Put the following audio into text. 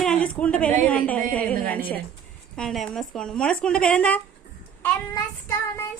സ്കൂളിന്റെ പേര് കാണണ്ടേ? കാണിച്ചേ. ആണ്ടെ, MS school. മോളെ സ്കൂളിന്റെ പേരെന്താ? MS common.